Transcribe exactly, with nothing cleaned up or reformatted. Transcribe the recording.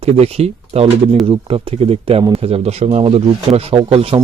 থেকে দেখি তাহলে বিল্ডিং রুফটপ থেকে দেখতে এমন দেখা যাবে। দর্শক, আমাদের রুফ সকল সময়।